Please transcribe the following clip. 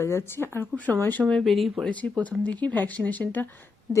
যাচ্ছি আর খুব সময় সময় বেরিয়ে পড়েছি। প্রথম দিকেই ভ্যাকসিনেশনটা।